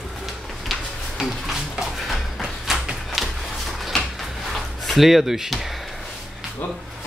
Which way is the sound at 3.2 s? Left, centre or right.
Centre.